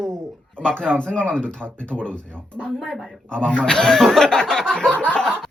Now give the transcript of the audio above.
막 그냥 생각나는 대로 다 뱉어버려도 돼요. 막말 말고. 아, 막말.